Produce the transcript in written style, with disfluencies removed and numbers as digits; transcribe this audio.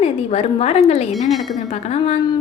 நதி வரும் வாரங்களில் என்ன நடக்குதுன்னு பார்க்கலாம் வாங்க.